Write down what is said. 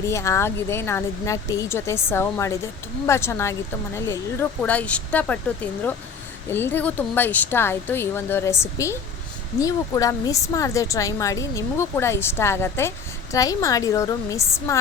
ಆಗಿದೆ. ನಾನು ಇದನ್ನ ಟೀ ಜೊತೆ ಸರ್ವ್ ಮಾಡಿದ್ದೆ, ತುಂಬ ಚೆನ್ನಾಗಿತ್ತು. ಮನೇಲಿ ಎಲ್ಲರೂ ಕೂಡ ಇಷ್ಟಪಟ್ಟು ತಿಂದರು, ಎಲ್ರಿಗೂ ತುಂಬ ಇಷ್ಟ ಆಯಿತು ಈ ಒಂದು ರೆಸಿಪಿ. ನೀವು ಕೂಡ ಮಿಸ್ ಮಾಡದೆ ಟ್ರೈ ಮಾಡಿ, ನಿಮಗೂ ಕೂಡ ಇಷ್ಟ ಆಗತ್ತೆ. ಟ್ರೈ ಮಾಡಿರೋರು ಮಿಸ್.